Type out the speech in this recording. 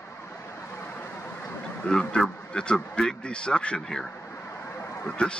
It's a big deception here. But this